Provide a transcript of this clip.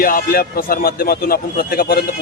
आपल्या प्रसारमाध्यमातून आपण प्रत्येकापर्यंत.